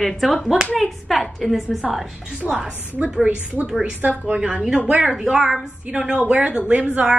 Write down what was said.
So what can I expect in this massage? Just a lot of slippery, slippery stuff going on. You know where are the arms? You don't know where the limbs are.